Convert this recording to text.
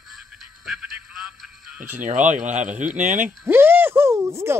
Engineer Hall, you want to have a hootenanny? Woo-hoo! Let's go.